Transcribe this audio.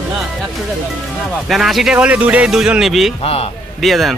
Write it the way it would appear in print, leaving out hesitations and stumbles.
দেন 80 টাকা হলে দুইটাই দুজন নিবি, দিয়ে দেন।